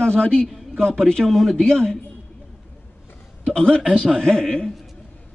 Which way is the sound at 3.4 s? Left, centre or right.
Centre.